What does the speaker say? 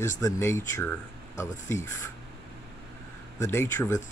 Is the nature of a thief. The nature of a